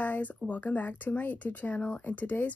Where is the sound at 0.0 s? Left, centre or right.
Left.